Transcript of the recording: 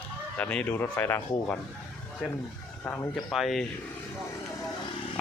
ตอนนี้ดูรถไฟรางคู่ก่อน เส้นทางนี้จะไป